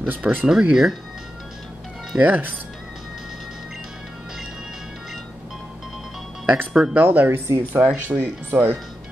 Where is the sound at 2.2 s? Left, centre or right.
Right.